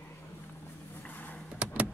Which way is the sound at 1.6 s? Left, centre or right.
Right.